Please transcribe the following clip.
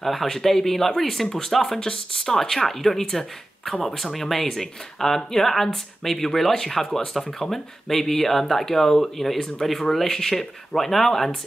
How's your day been? Like really simple stuff, and just start a chat. You don't need to come up with something amazing, you know, and maybe you realize you have got stuff in common. Maybe that girl, you know, isn't ready for a relationship right now, and